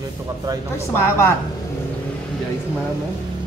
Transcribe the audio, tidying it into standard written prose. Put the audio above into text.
ទុកអត្រី ស្មើបាទ និយាយស្មើមែន។